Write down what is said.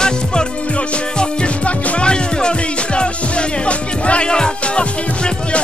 Paszport, proszę! Fucking black and white, you piece of shit! Fucking I fucking rip your